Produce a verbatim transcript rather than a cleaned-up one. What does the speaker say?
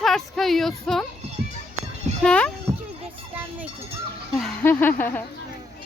Ters kayıyorsun? Ha? Çünkü güçlenmek için.